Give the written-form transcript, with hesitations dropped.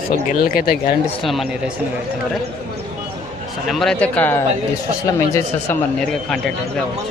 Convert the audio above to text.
So గిల్లకైతే guarantee ఇస్తున్నాం మన ration అయితే మరి. సో నెంబర్ అయితే డిస్క్రిప్షన్లో మెన్షన్ చేస్తాం, మరి నేరుగా కాంటాక్ట్ అయితే అవ్వచ్చు.